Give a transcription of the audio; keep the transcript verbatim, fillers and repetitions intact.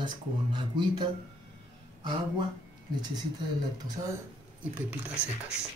Con agüita, agua, lechecita deslactosada y pepitas secas.